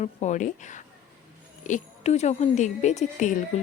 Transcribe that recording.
পরে একটু যখন দেখবে যে তেলগুলো।